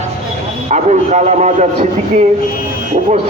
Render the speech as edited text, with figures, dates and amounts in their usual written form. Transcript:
আবুল কালাম আজাদ সিদ্দিকী উপস্থিত।